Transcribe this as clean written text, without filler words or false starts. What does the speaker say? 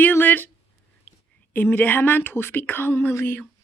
Bayılır. Emir'e hemen tospik almalıyım.